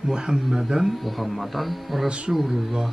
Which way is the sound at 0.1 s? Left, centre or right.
Right.